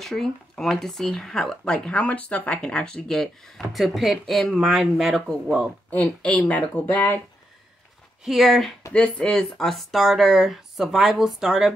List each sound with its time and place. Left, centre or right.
0.0 s speech: centre
5.9 s speech: centre
8.2 s speech: centre